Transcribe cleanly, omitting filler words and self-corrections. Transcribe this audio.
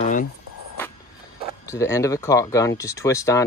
On to the end of a caulk gun, just twist on.